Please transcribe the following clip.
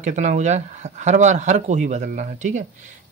कितना हो जाए, हर बार हर को ही बदलना है, ठीक है।